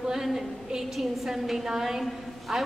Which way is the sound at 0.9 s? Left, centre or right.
Centre.